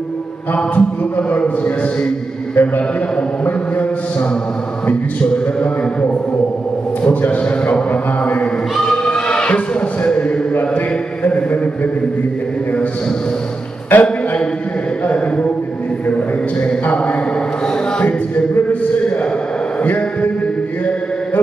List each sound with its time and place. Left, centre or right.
0.7 s speech: left
7.9 s speech: left
8.8 s choir: centre
9.5 s speech: left
10.5 s mantra: left
11.2 s speech: left
13.9 s a man's voice: left
15.1 s speech: left
18.0 s speech: left
19.8 s a sound: left